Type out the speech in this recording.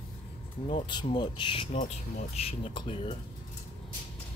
Not much, not much in the clear.